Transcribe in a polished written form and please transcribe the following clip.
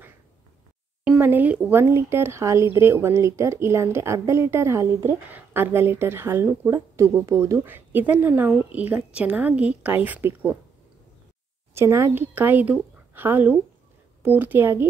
ನಿಮ್ಮ ಮನೇಲಿ 1 litre ಹಾಲಿದ್ರೆ 1 litre, ಇಲ್ಲಾಂದರೆ ಅರ್ಧ ಲೀಟರ್ ಹಾಲಿದ್ರೆ ಅರ್ಧ ಲೀಟರ್ ಹಾಲನ್ನು ಕೂಡ ತಗೋಬೋದು. ಇದನ್ನು ನಾವು ಈಗ ಚೆನ್ನಾಗಿ ಕಾಯಿಸಬೇಕು. ಚೆನ್ನಾಗಿ ಕಾಯ್ದು ಹಾಲು ಪೂರ್ತಿಯಾಗಿ.